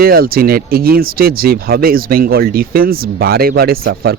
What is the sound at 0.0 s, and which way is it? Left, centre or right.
Speech, right.